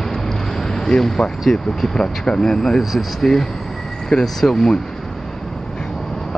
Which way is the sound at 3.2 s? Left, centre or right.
Centre.